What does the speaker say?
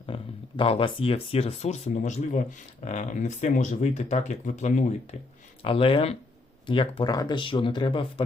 Да, у вас є всі ресурси, але, можливо, не все може вийти так, як ви плануєте. Але як порада, що не треба впадати.